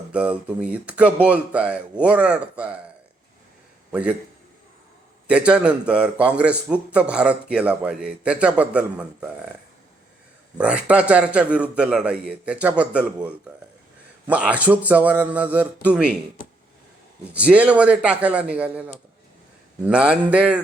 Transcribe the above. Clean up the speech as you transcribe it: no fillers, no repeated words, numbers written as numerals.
बद्दल तुम्ही इतकं बोलताय, ओरडताय, म्हणजे त्याच्यानंतर काँग्रेसमुक्त भारत केला पाहिजे त्याच्याबद्दल म्हणताय, भ्रष्टाचाराच्या विरुद्ध लढाई आहे त्याच्याबद्दल बोलताय. मग अशोक चव्हाणांना जर तुम्ही जेलमध्ये टाकायला निघालेला होता, नांदेड.